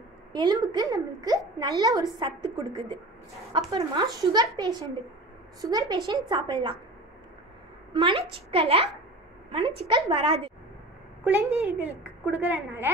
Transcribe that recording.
எலும்புக்கு நம்மளுக்கு நல்ல ஒரு சத்து கொடுக்குது. அப்புறமா சுகர் பேஷண்ட் சாப்பிடலாம். மலச்சிக்கல் வராது. குழந்தைகளுக்கு கொடுக்குறதுனால.